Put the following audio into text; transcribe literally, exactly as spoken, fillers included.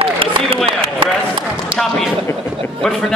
You see the way I dress? Copy it. But for now.